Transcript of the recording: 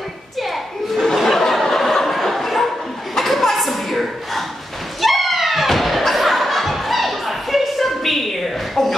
Dead. You know, I could buy some beer. Yeah! A case of beer. Oh, no.